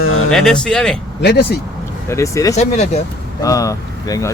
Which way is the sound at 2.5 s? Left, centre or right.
Left.